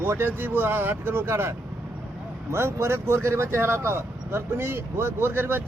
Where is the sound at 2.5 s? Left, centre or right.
Right.